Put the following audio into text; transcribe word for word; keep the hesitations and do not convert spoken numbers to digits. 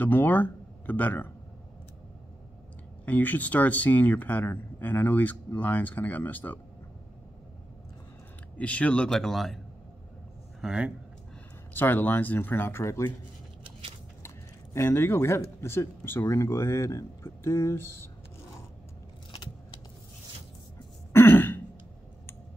The more, the better. And you should start seeing your pattern. And I know these lines kinda got messed up. It should look like a line. All right. Sorry, the lines didn't print out correctly. And there you go, we have it. That's it. So we're gonna go ahead and put this.